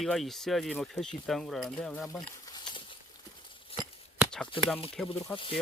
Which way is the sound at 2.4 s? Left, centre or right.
Centre.